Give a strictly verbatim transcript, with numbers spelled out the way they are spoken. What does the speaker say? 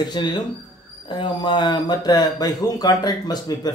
செக்ஷனிலும் மற்ற by whom contract must be.